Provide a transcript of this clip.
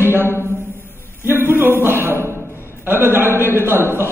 هي كلهم ضحوا. أبدا علي بن أبي طالب.